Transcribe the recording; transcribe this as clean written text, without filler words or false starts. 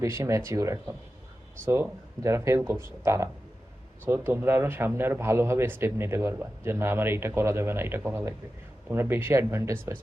বেশি ম্যাচিওর এখন। সো যারা ফেল করছো তারা, সো তোমরা আরও সামনে আরও ভালোভাবে স্টেপ নিতে পারবা যে না, আমার এইটা করা যাবে না, এটা করা লাগবে। তোমরা বেশি অ্যাডভান্টেজ পাইছো।